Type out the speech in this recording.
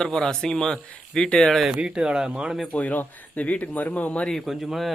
போகிற அசிங்கமாக வீட்டோட மானமே போயிடும். இந்த வீட்டுக்கு மருமக மாதிரி கொஞ்சமாக.